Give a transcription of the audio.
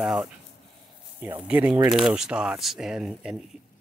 About, you know, getting rid of those thoughts and